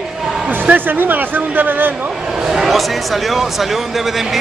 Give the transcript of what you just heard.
Pues ustedes se animan a hacer un DVD, ¿no? Oh, sí, salió un DVD en vivo.